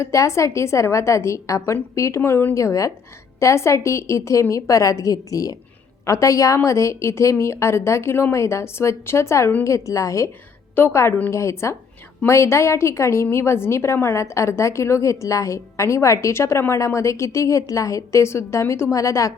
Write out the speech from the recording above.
त्यासाठी सर्वात आधी आपण पीठ मळून घेऊयात. त्यासाठी इथे मी परात घेतली आहे. आता यामध्ये इथे मी अर्धा किलो मैदा स्वच्छ चाळून घेतला आहे, तो काढून घ्यायचा. मैदा या ठिकाणी मी वजनी प्रमाणात अर्धा किलो घेतला आहे आणि वाटीच्या प्रमाणामध्ये किती घेतला आहे ते सुद्धा मी तुम्हाला.